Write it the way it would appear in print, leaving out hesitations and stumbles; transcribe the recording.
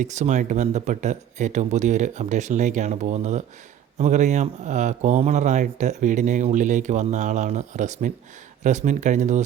6ഉമായിട്ട് ബന്ധപ്പെട്ട് ഏറ്റവും പുതിയൊരു അപ്ഡേഷനിലേക്കാണ് പോകുന്നത്. നമുക്കറിയാം, കോമണറായിട്ട് വീടിനെ ഉള്ളിലേക്ക് വന്ന ആളാണ് റസ്മിൻ. റസ്മിൻ കഴിഞ്ഞ ദിവസം.